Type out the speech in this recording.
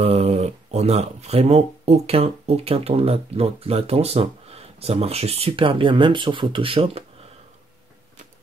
On n'a vraiment aucun temps de latence. Ça marche super bien, même sur Photoshop.